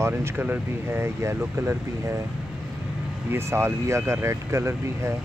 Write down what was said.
Orange colour भी है, yellow colour भी है, ये साल्विया का रेड कलर भी है।